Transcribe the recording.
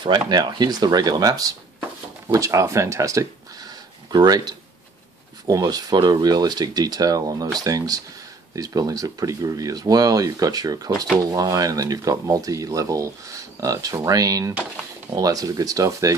Right now, here's the regular maps, which are fantastic. Great, almost photorealistic detail on those things. These buildings look pretty groovy as well. You've got your coastal line, and then you've got multi-level terrain, all that sort of good stuff there.